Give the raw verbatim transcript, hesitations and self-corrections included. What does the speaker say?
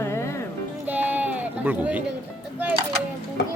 근데 꼬불고기? 떡갈비 고기.